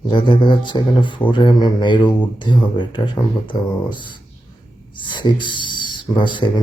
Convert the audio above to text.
যা দেখা যাচ্ছে এখানে 4 mm না, এরও ঊর্ধ্বে হবে। এটা সম্ভবত 6 বা 7।